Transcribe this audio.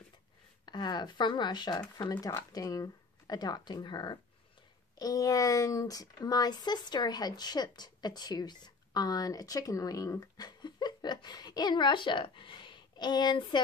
From Russia, from adopting her. And my sister had chipped a tooth on a chicken wing in Russia. And so